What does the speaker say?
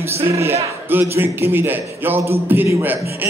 You see me at? Good drink, give me that. Y'all do pity rap.